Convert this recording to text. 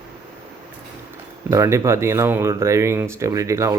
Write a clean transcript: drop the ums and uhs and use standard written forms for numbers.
இந்த வண்டி பார்த்தீங்கன்னா உங்களுக்கு டிரைவிங் ஸ்டெபிலிட்டிலாம்.